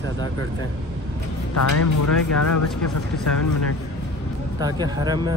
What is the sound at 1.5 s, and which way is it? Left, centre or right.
Speech, left.